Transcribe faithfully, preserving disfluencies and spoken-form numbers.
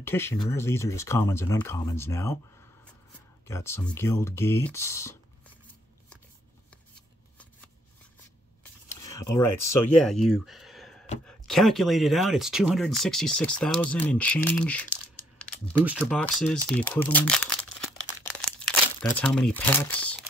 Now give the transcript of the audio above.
Petitioners, these are just commons and uncommons now. Got some Guild Gates. All right, so yeah, you calculate it out. It's two hundred sixty-six thousand and change booster boxes, the equivalent. That's how many packs.